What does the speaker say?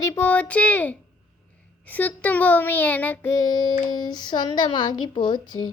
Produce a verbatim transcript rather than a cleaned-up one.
போச்சு, சுத்தும் பூமி எனக்கு சொந்தமாகி போச்சு.